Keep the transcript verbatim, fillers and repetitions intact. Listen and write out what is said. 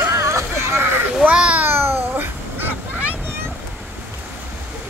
Wow.